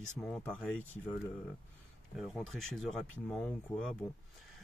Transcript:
Pareil, qui veulent rentrer chez eux rapidement ou quoi. Bon.